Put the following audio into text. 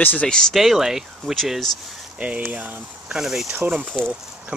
This is a stele, which is a kind of a totem pole.